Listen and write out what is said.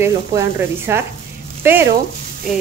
Los puedan revisar, pero